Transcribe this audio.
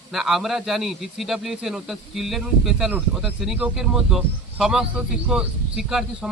না, আমরা জানি যে CWSN অর্থাৎ children with special needs, অর্থাৎ শ্রেণীকক্ষের মধ্যে সমস্ত শিক্ষার্থী।